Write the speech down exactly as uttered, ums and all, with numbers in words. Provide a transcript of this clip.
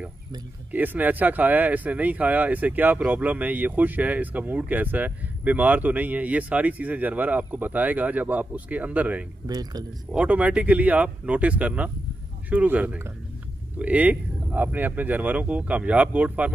कि इसने अच्छा खाया है, इसने नहीं खाया, इसे क्या प्रॉब्लम है, ये खुश है, इसका मूड कैसा है, बीमार तो नहीं है। ये सारी चीज़ें जानवर आपको बताएगा जब आप उसके अंदर रहेंगे। बिल्कुल। ऑटोमेटिकली आप नोटिस करना शुरू कर देंगे। तो एक आपने अपने जानवरों को कामयाब गोट फार्मर।